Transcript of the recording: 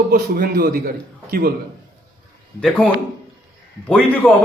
শুভেন্দু অধিকারী, কি বলবেন? দেখুন, বৈদিক।